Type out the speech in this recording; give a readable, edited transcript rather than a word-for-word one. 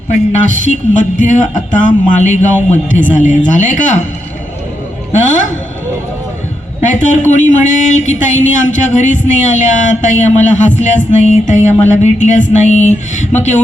पण नाशिक मध्य आता मालेगाव मध्य झालंय. झालंय का? हं? नाहीतर कोणी म्हणेल की ताईनी आमच्या घरीच नाही आल्या, ताई आम्हाला हसल्याच नाही, ताई आम्हाला भेटल्याच नाही. मग.